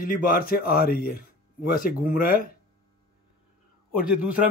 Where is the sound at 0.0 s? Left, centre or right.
Left.